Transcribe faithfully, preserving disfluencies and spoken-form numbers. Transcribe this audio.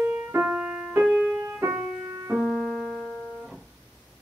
(no speech)